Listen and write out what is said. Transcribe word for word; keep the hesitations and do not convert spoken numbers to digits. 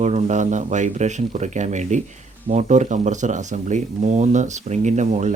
ഉണ്ടാകുന്ന വൈബ്രേഷൻ കുറയ്ക്കാൻ വേണ്ടി motor compressor assembly മൂന്ന് സ്പ്രിങ്ങിന്റെ മുകളിൽ.